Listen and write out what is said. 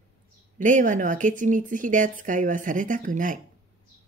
令和の明智光秀扱いはされたくない。